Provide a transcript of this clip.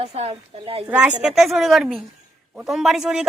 তোরা আজকে চুরি করবি, প্রথমবারই চুরি।